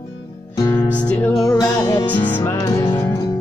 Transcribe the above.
Still alright to smile.